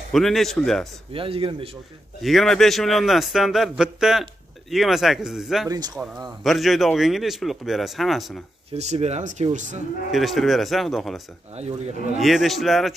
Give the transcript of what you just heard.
Buni nechi pul deyapsiz? Bu ham 25 aka. 25 milliondan standart bitta 28 deysiz, a? Birinchi qorin, ha. Bir joyda olganga nechi pul qilib berasiz hammasini? Kelishib beramiz, kelaversin. Kelishtirib berasiz, xudo xolasa. Ha, yo'liga qilib beramiz. Yedishlari.